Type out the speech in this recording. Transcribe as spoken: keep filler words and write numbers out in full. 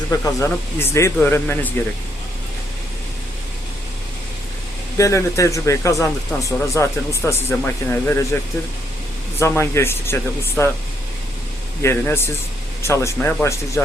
Kazanıp izleyip öğrenmeniz gerekiyor. Belirli tecrübeyi kazandıktan sonra zaten usta size makineyi verecektir. Zaman geçtikçe de usta yerine siz çalışmaya başlayacaksınız.